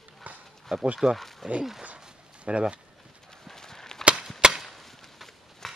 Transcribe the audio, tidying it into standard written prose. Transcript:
Approche-toi. Hey, va là-bas.